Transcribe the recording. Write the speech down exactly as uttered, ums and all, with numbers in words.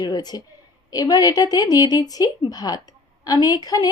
রয়েছে। এবার এটাতে দিয়ে দিচ্ছি ভাত। আমি এখানে।